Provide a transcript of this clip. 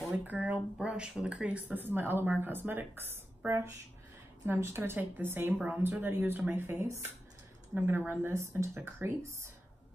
Holy grail brush for the crease. This is my Alamar Cosmetics brush. And I'm just gonna take the same bronzer that I used on my face, and I'm gonna run this into the crease.